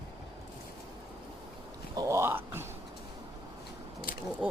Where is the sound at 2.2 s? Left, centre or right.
Right.